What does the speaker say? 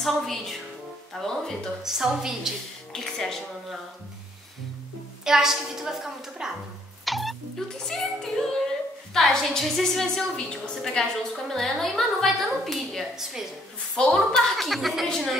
Só um vídeo, tá bom, Vitor? Só um vídeo. O que que você acha, Manuela? Eu acho que o Vitor vai ficar muito bravo. Eu tenho certeza, né? Tá, gente, esse vai ser o vídeo. Você pegar junto com a Milena e Manu vai dando pilha. Isso mesmo. Fogo no parquinho. Imaginando.